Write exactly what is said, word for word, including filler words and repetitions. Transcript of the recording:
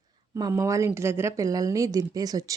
మా అమ్మ వాళ్ళ ఇంటి దగ్గర పిల్లల్ని దింపేసి వచ్చాము.